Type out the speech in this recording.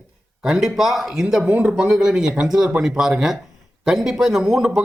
கண்டிப்பாக இந்த மூன்று பங்குகளை நீங்கள் கன்சிடர் பண்ணி பாருங்கள். கண்டிப்பாக இந்த மூன்று பங்கு.